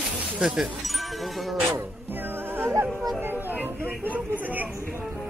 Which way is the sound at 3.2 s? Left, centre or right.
Right.